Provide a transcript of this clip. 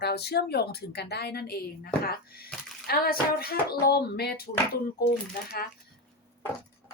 เราเชื่อมโยงถึงกันได้นั่นเองนะคะ เอาละชาวธาตุลมเมถุนตุลกุมนะคะ